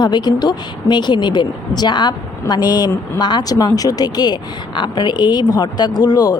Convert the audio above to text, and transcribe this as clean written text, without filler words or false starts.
কিন্তু মেখে নেবেন। যা মানে মাছ মাংস থেকে আপনার এই ভর্তাগুলো।